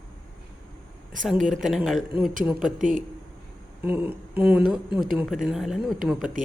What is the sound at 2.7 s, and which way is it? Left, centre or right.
Speech, right.